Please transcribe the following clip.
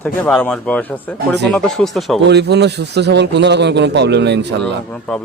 থেকে 12 মাস বয়স আছে, পরিপূর্ণ তো সুস্থ সবল। পরিপূর্ণ সুস্থ সবল, কোনো রকমের কোনো প্রবলেম নেই ইনশাল্লাহ। কোনো প্রবলেম।